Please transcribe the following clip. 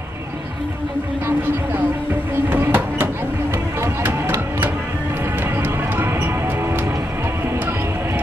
At Chico, I don't know. I don't know.